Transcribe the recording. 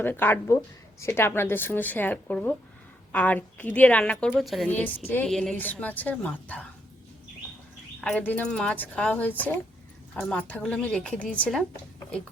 কাটবো সেটা আপনাদের সঙ্গে শেয়ার করব। আর কি দিয়ে রান্না করব চলেন দেখি। ইলিশ মাছের মাথা, আগের দিনে মাছ খাওয়া হয়েছে আর মাথাগুলো আমি রেখে দিয়েছিলাম। এই।